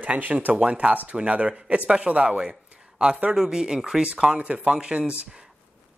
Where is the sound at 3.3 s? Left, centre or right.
Centre.